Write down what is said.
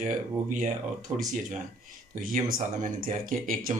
वो भी है और थोड़ी सी अजवाइन। तो ये मसाला मैंने तैयार किया, एक चम्मच।